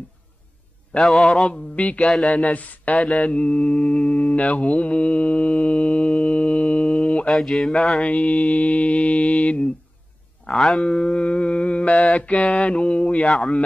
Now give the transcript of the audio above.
فوربك لنسألنهم أجمعين عما كانوا يعملون.